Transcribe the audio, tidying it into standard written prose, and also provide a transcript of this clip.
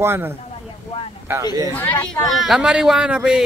Juana. La marihuana. También. La marihuana, pi.